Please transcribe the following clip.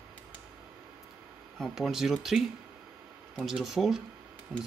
0.03, 0.04,